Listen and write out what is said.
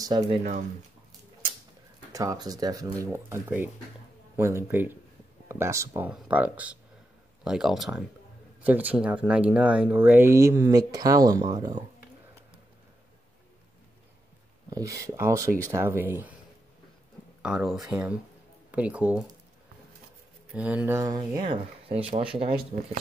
7 Topps is definitely one of the great basketball products, like all time. 13 out of 99, Ray McCallum auto. I also used to have a auto of him. Pretty cool. And yeah, thanks for watching, guys. Don't forget